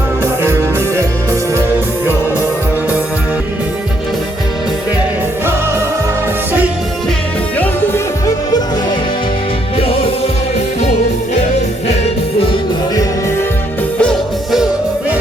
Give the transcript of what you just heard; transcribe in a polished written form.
나를 위해 내가 지킨 영국의 횃불 아래, 영국의 횃불 아래. 목숨을.